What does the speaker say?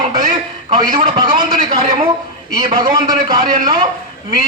ఉంటుంది. ఇది కూడా భగవంతుని కార్యము. ఈ భగవంతుని కార్యంలో మీ